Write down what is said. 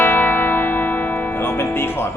เดี๋ยวลองเป็นตีคอร์ด